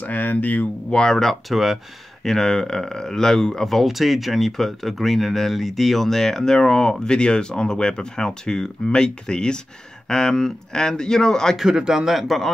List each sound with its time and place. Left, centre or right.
0.0 s speech: left
0.8 s speech: centre
2.2 s speech: centre
11.7 s a man's voice: centre
12.1 s speech: centre